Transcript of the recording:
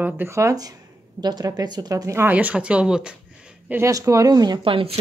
Отдыхать. Завтра опять с утра. А, я ж хотела вот. Я же говорю, у меня память.